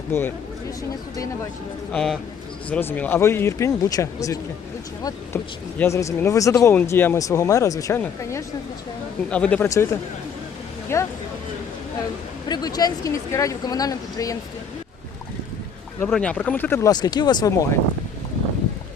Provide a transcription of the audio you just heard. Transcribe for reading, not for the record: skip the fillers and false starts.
Були. Рішення суду я не бачила. А, зрозуміло. А ви Ірпінь, Буча? Звідки? Буча. От Буча. Я зрозумів. Ну ви задоволені діями свого мера, звичайно. Звісно, звичайно. А ви де працюєте? Я при Бучанській міській раді в комунальному підприємстві. Доброго дня. Прокоментуйте, будь ласка, які у вас вимоги?